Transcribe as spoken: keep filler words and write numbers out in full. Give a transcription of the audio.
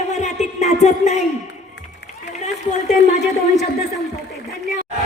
वरातीत नाचत नाही. एवढंच बोलते आणि माझे दोन शब्द संपवते. धन्यवाद.